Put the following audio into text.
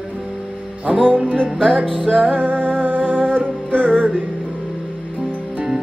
I'm on the backside of dirty.